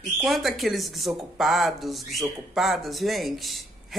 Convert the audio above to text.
E quanto àqueles desocupados, desocupadas, gente,